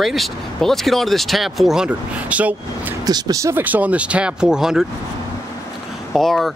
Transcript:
Greatest, but let's get on to this Tab 400. So the specifics on this Tab 400 are